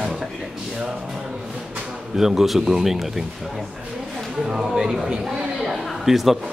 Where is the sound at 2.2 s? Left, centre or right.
Centre.